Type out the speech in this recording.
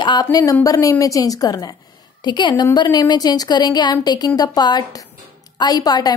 आपने number name में change करना है, ठीक है। नंबर नेम में चेंज करेंगे। I am taking the part I part I.